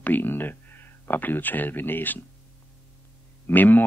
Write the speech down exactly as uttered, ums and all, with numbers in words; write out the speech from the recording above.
Benene var blevet taget ved næsen. Memoir.